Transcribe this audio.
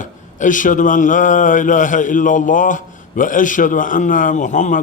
Eşhedü en la ilahe illallah ve eşhedü enne Muhammed.